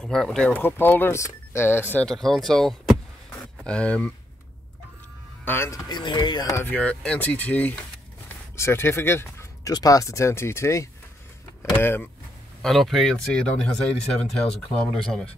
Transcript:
Compartment there with cup holders, center console, and in here you have your NCT certificate, just past its NTT, and up here you'll see it only has 87,000 kilometers on it.